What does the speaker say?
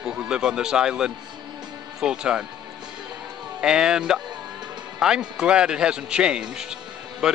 Who live on this island full time. And I'm glad it hasn't changed, but